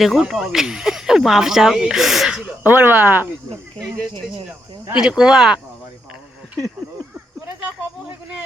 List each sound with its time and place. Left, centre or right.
0.0 s speech: centre
2.6 s speech: right
4.9 s speech: centre